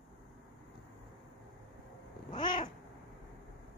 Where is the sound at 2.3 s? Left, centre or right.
Centre.